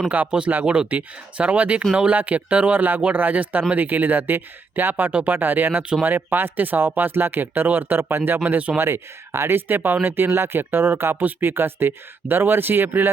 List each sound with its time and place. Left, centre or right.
0.3 s speech: right
0.9 s speech: right
8.4 s speech: right
8.8 s speech: right